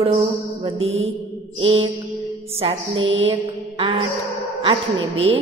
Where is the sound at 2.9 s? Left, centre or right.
Right.